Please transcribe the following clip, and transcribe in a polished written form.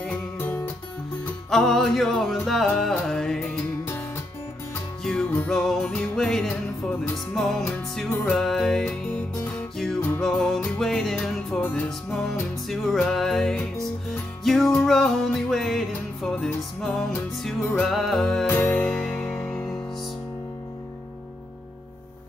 All your life, you were only waiting for this moment to rise. You were only waiting for this moment to rise. You were only waiting for this moment to rise.